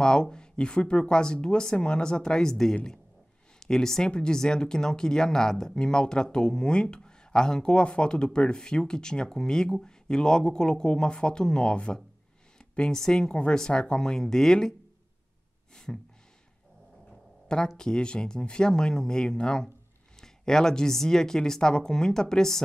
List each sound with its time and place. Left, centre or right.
0.0 s a woman's voice: centre
15.7 s gasp: centre
17.7 s speech: centre